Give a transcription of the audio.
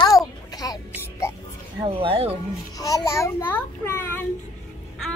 Hello. Hello. Hello, friends.